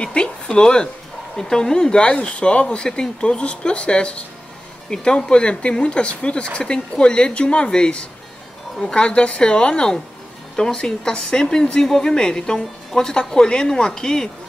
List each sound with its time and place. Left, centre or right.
0.0 s speech: centre